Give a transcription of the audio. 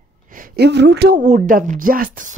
If Ruto would have just